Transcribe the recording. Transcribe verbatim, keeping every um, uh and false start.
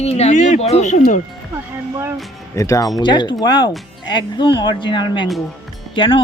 খুব সুন্দর। এটা আমুলের। জাস্ট ওয়াও, একদম অরিজিনাল ম্যাঙ্গো। কেন?